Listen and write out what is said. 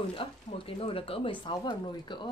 Nữa, một cái nồi là cỡ 16 và nồi cỡ.